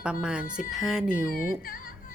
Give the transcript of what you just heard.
ประมาณ 15 นิ้ว